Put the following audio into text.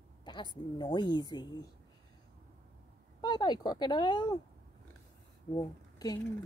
That's noisy. Bye-bye, crocodile. Walking,